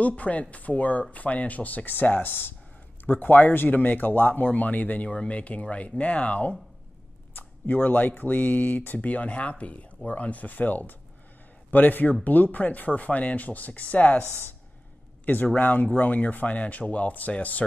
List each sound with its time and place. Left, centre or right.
0.0 s speech: left
14.2 s speech: right
15.2 s speech: left